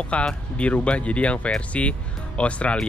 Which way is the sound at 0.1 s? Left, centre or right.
Left.